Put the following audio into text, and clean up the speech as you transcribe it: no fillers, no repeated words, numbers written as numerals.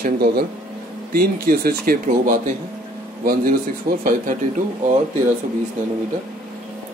Goggle 3 क्यूस्विच के probe आते हैं, 1064, 532 और 1320 नैनोमीटर।